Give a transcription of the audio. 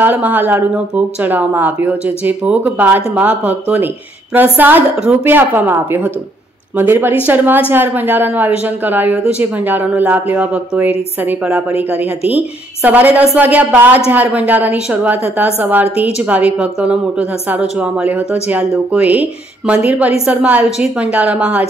મહાલાડુનો ભોગ ચડાવવામાં આવ્યો હતો, જે ભોગ બાદમાં ભક્તોને પ્રસાદ રૂપે આપવામાં આવ્યો હતો. મંદિર પરિસરમાં જાહેર ભંડારાનું આયોજન કરાયું હતું, જે ભંડારાનો લાભ લેવા ભક્તોએ રીતસરની પડાપડી કરી હતી. સવારે 10 વાગ્યા બાદ જાહેર ભંડારાની શરૂઆત થતા સવારથી જ ભાવિક ભક્તોનો મોટો ધસારો જોવા મળ્યો હતો, જ્યાં લોકોએ મંદિર પરિસરમાં આયોજિત ભંડારામાં હાજરી.